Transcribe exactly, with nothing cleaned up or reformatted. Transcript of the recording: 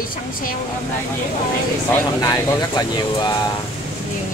Tối hôm nay có rất là nhiều.